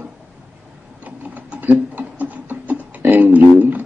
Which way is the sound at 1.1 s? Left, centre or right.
Right.